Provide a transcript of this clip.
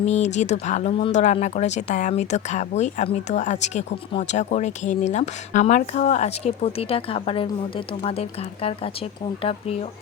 আমি যেহেতু ভালো মন্দ রান্না করেছি তাই আমি তো খাবোই। আমি তো আজকে খুব মজা করে খেয়ে নিলাম। আমার খাওয়া আজকে প্রতিটা খাবারের মধ্যে তোমাদের কার কার কাছে কোনটা প্রিয়।